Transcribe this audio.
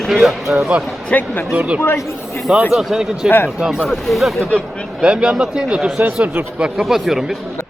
Şöyle bak. Çekme. Dur dur. Burayı Tamam, seninkini çekmiyorum. Tamam bak. Bir dakika dur. Ben bir anlatayım da dur sen sonra dur. Bak kapatıyorum bir.